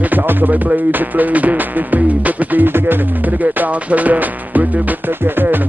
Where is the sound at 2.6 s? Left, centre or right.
Right.